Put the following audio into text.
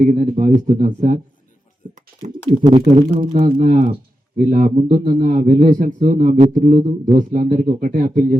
జరిగిందని భావిస్తున్నాను సార్. ఇప్పుడు ఇక్కడ ఉన్న నా వీళ్ళ ముందున్న నా వెల్వేషన్స్, నా మిత్రులు, దోస్తులందరికీ ఒకటే అప్పీల్.